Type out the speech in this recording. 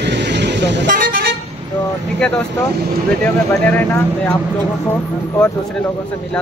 तो ठीक है दोस्तों, वीडियो में बने रहना, मैं आप लोगों को और दूसरे लोगों से मिला।